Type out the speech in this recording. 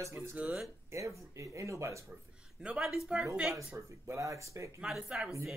Was good. Ain't nobody's perfect. Nobody's perfect. Nobody's perfect. But I expect you. Miley Cyrus said.